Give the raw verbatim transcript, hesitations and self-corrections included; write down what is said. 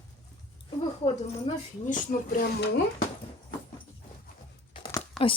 Виходимо на фінішну пряму. Ось.